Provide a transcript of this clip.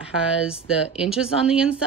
Has the inches on the inside.